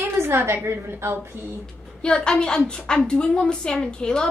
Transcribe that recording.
Game is not that great of an LP. Yeah, like, I mean, I'm doing one with Sam and Kayla,